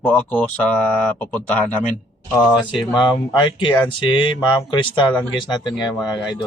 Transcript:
Po ako sa pupuntahan namin. Si Ma'am Arky and si Ma'am Crystal ang guest natin ngayon, mga idol.